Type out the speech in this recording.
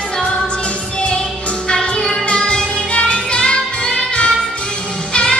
Song to sing. I hear a melody that is everlasting.